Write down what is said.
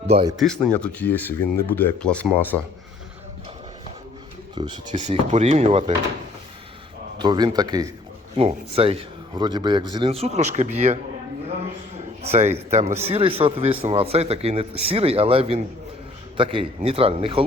Да, і тиснення тут є, він не буде як пластмаса. Тобто, от якщо їх порівнювати, то він такий, ну, цей вроде би як в зеленцю трошки б'є, цей темно-сірий, соответственно, а цей такий не сірий, але він такий нейтральний, не холодний.